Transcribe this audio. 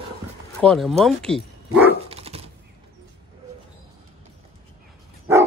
कौन है? मंकी।